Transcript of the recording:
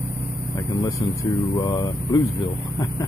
I can listen to Bluesville.